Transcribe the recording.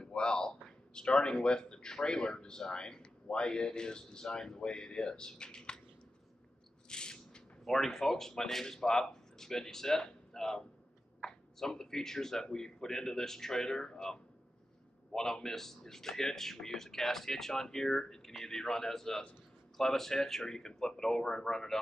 Well, starting with the trailer design, why it is designed the way it is. Morning, folks. My name is Bob, as Bendy said. Some of the features that we put into this trailer, one of them is the hitch. We use a cast hitch on here. It can either run as a clevis hitch or you can flip it over and run it